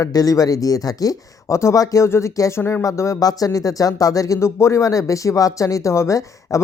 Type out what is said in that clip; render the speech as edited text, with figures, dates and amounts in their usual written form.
Delivery দিয়ে থাকি। অথবা কেউ যদি ক্যাশ অনের মাধ্যমে বাচ্চা নিতে চান, তাদের কিন্তু পরিমাণে বেশি বাচ্চা নিতে হবে। এবং